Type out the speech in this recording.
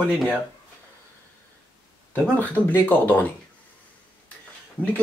Linéaire. دابا نخدم ب les coordonnées. ملي.